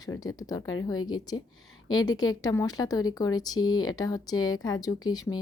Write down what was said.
যেহেতু তরকারি হয়ে গেছে। এদিকে একটা মশলা তৈরি করেছি, এটা হচ্ছে কাজু কিশমিশ।